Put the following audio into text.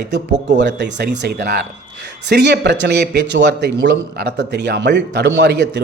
போக்குவரத்தை சரி செய்தனர். சிறிய பிரச்சனையை பேச்சுவார்த்தை மூலம் நடத்த தெரியாமல் தடுமாறிய.